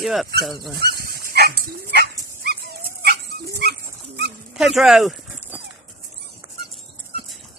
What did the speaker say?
You up somewhere. Pedro!